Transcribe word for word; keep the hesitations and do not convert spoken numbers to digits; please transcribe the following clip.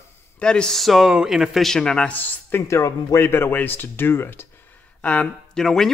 That is so inefficient, and I think there are way better ways to do it. Um, you know, when you